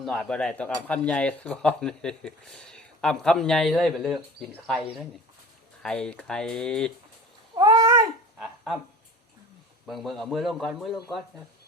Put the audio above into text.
หน่อยบ่ได้ต้องอำคำใหญ่ก่อน อำคำใหญ่เลยไปเลยกินไข่นั่นนี่ไข่ไข่ โอ้ย อ่ะอ้ำเบิ่งเบิ่งเอามือลงก่อนมือลงก่อน